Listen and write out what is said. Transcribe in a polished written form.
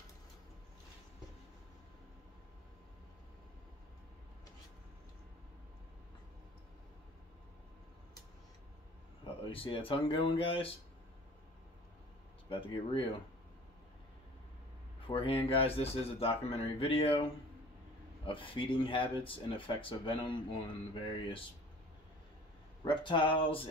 Uh-oh, you see that tongue going, guys? It's about to get real. Beforehand, guys, this is a documentary video of feeding habits and effects of venom on various reptiles.